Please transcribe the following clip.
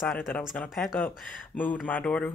Decided that I was going to pack up, moved my daughter.